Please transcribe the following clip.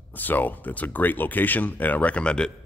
So it's a great location, and I recommend it.